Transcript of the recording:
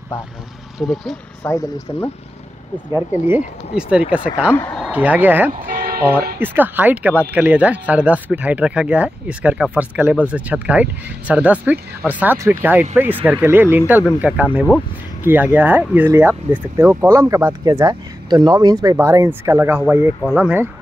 पा रहे हैं। तो देखिए साइड एलिवेशन में इस घर के लिए इस तरीके से काम किया गया है। और इसका हाइट का बात कर लिया जाए, 10.5 फीट हाइट रखा गया है। इस घर का फर्श का लेवल से छत का हाइट 10.5 फीट और 7 फीट के हाइट पे इस घर के लिए लिंटल बीम का काम है वो किया गया है। इजीली आप देख सकते हो। कॉलम का बात किया जाए तो 9 inch by 12 inch का लगा हुआ ये कॉलम है।